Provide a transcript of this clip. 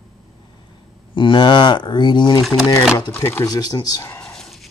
Not reading anything there about the pick resistance.